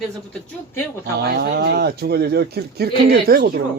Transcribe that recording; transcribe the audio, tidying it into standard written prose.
데서부터 쭉 대고 다 와요, 손님들이. 아, 중간에 큰 길 대고 들어오는.